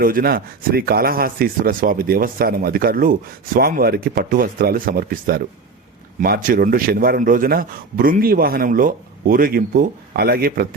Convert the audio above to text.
రోజున శ్రీ కాళహస్తీశ్వర స్వామి దేవస్థానం అధికారులు స్వామివారికి పట్టు వస్త్రాలు సమర్పిస్తారు. మార్చి 2 శనివారం రోజున భృంగి వాహనంలో ఊరేగింపు, అలాగే ప్రత్యేక.